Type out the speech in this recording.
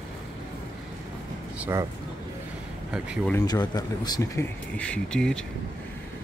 So, hope you all enjoyed that little snippet. If you did,